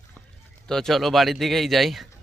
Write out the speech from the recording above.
তো চলো বাড়ির দিকেই যাই।